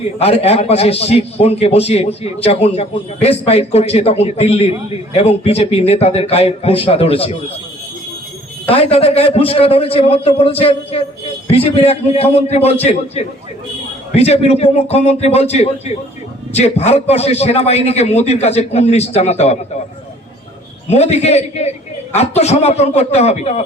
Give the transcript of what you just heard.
আর এক পাশে শিখ বোনকে বসিয়ে যখন বেস ফাইট করছে, তখন দিল্লির এবং বিজেপি নেতাদের গায়ে ফুসকা ধরেছে। তাই তাদের গায়ে ফুসকা ধরেছে। মধ্যপ্রদেশের বিজেপির এক মুখ্যমন্ত্রী বলছেন, বিজেপির উপমুখ্যমন্ত্রী বলছে যে ভারতবর্ষের সেনাবাহিনীকে মোদির কাছে কুর্নিশ জানাতে হবে, মোদিকে আত্মসমর্পণ করতে হবে।